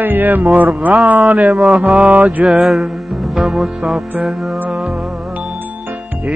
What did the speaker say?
مرغان مهاجر و مسافر را.